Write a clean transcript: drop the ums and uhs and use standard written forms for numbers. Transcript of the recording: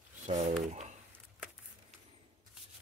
So.